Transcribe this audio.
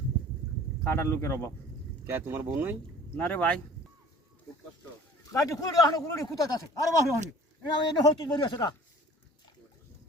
খাটার লোকের অভাব। কে, তোমার বউ নাই? না রে ভাই। খুব কষ্ট। গাড়ি কুড়ি আহনো কুড়ি কুতাত আছে। আরে বাহ, এনে হতো বড়ি আছে।